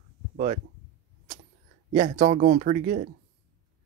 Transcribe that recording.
But yeah, it's all going pretty good.